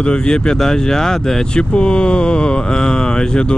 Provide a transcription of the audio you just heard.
Rodovia pedagiada é tipo a G2.